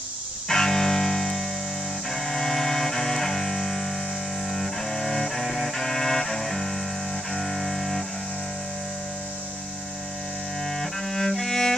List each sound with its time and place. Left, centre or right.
0.5 s music: centre
10.6 s cello: centre